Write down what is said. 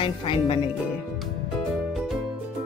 Fine बनेगी ये।